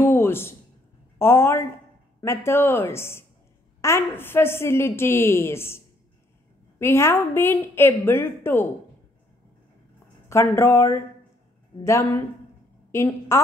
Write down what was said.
Use old methods and facilities. We have been able to control them in.